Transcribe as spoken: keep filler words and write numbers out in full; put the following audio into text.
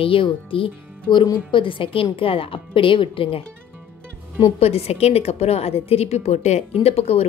நெய்யை ஊற்றி ஒரு முப்பது செகண்ட்க்கு அதை அப்படியே விட்டுருங்க. முப்பது செகண்டுக்கு அப்புறம் அதை திருப்பி போட்டு இந்த பக்கம் ஒரு